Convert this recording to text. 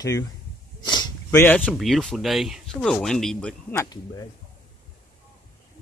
Too. But yeah, it's a beautiful day. It's a little windy, but not too bad.